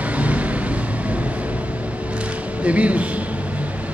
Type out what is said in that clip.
De virus.